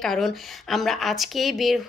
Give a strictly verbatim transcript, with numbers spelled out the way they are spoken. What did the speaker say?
কারণ আমরা আজকেই বের।